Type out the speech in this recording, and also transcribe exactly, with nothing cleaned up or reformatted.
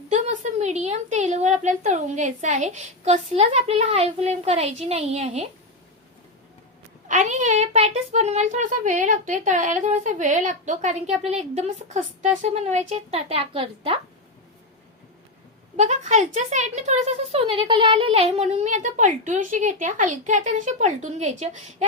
एकदम असं मीडियम तेलवर आपल्याला तळून घ्यायचं आहे. कसलंच आपल्याला हाय फ्लेम करायची नाही आहे. आणि हे पॅटीस बनवायला थोडासा वेळ लागतोय, तळायला थोडासा वेळ लागतो, कारण की आपल्याला एकदम असं खस्ता असं बनवायचे आहेत ना त्याकरता. बघा, खालच्या साईडने थोडंसं असं सोनेरी कलर आलेलं आहे, म्हणून मी आता पलटून अशी घेते. हलक्या हाताने अशी पलटून घ्यायची. या.